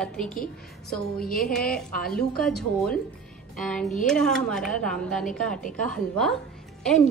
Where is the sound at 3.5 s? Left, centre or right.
Centre.